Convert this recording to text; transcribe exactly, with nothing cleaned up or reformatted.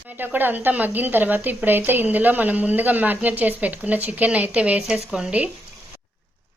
Tomato కూడా అంతా మగ్గిన తర్వాత ఇప్పుడైతే ఇందులో మనం ముందుగా మ్యాగ్నేట్ చేసి పెట్టుకున్న చికెన్ అయితే వేసేసుకోండి.